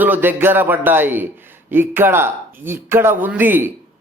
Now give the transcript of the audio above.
దగ్గర పడ్డాయి. ఇక్కడ ఉంది.